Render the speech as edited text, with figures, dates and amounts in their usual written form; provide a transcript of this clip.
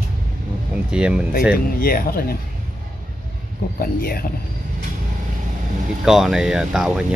Anh chị em mình xem. Tay Chân về hết rồi nha. Cốt cành về hết rồi. Cái co này tàu hình như.